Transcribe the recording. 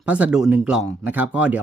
พัสดุ 1 กล่องนะครับก็เดี๋ยว